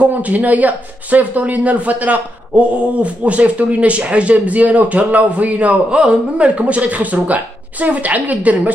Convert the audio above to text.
Compte هنايا، صيفطوا لينا الفترة وصيفطوا لينا شي حاجة مزيانه وتهلاو فينا. مالكم واش غتخسروا كاع؟ صيفط 100 درهم.